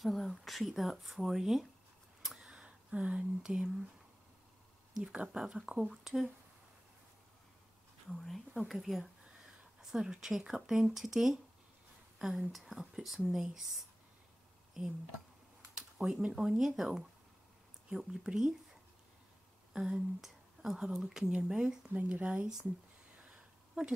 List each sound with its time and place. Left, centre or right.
0.0 s speech: centre
2.2 s a sound: centre
5.0 s speech: centre
8.1 s speech: centre
14.8 s speech: centre
15.7 s a sound: centre
16.2 s speech: centre
19.7 s speech: centre